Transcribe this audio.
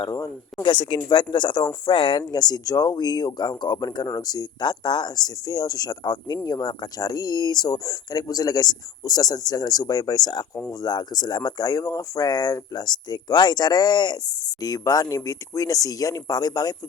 Karon. Guys, nag-invite na sa atong friend nga si Joey ug akong kauban karon og si Tata, si Phil. So shout out ninyo, mga kachari. So kani po sila, guys, usa sad sila sa nagsubaybay sa akong vlog. So salamat kayo, mga friend. Plastic. Ay, chares. Di ba ni Beauty Queen na siya ni babay-babay po.